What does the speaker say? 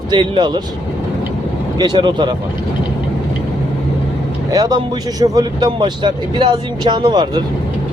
50 alır. Geçer o tarafa. Adam bu işe şoförlükten başlar. Biraz imkanı vardır.